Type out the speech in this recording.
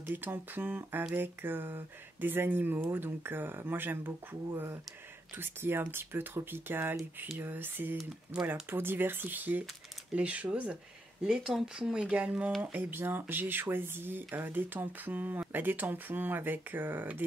Des tampons avec des animaux, donc moi j'aime beaucoup tout ce qui est un petit peu tropical et puis c'est voilà pour diversifier les choses. Les tampons également, eh bien j'ai choisi des tampons avec